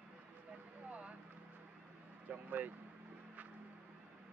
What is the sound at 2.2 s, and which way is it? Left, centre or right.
Speech, right.